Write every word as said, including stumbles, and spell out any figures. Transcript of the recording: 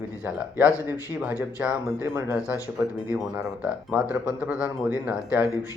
झाला. याच दिवशी भाजपच्या मंत्रिमंडळाचा शपथविधी होणार होता. मात्र पंतप्रधान मोदींना त्या दिवशी.